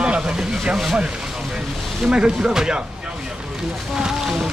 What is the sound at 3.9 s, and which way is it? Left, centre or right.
Speech, centre.